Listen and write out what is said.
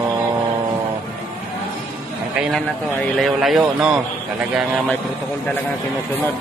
Ang kainan na to ay layo-layo, no? Talagang may protocol talaga sinusunod.